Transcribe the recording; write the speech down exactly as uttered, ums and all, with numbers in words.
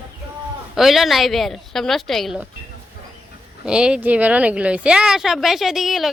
হইলো না এবার, সব নষ্ট হয়ে গেল। এই যে এবার অনেকগুলো হয়েছে, সব বেশি দিকে গেল।